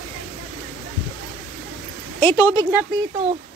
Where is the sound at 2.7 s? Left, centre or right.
Centre.